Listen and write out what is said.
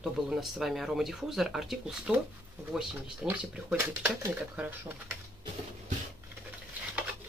То был у нас с вами аромадиффузор, артикул 180. Они все приходят запечатанные так хорошо.